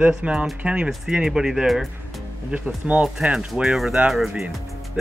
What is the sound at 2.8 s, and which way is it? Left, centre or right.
Speech, centre.